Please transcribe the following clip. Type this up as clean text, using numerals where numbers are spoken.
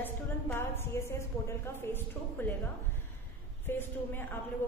तुरंत बाद CSIS portal का फेज 2 खुलेगा। फेज 2 में आप लोगों